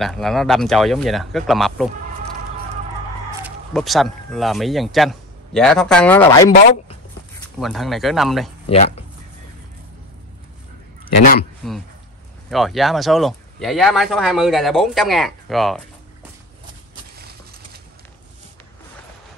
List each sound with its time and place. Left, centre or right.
0.0 s speech: centre
3.3 s speech: centre
7.5 s speech: centre
8.6 s speech: centre
12.4 s speech: centre